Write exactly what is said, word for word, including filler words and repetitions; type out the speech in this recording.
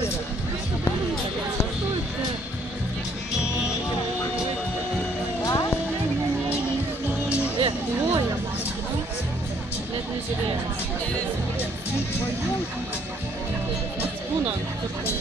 Net nežiūrėjau. Būna.